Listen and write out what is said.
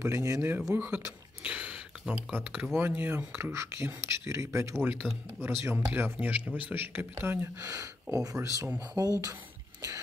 Линейный выход, кнопка открывания крышки, 4,5 вольта, разъем для внешнего источника питания, off, resume, hold.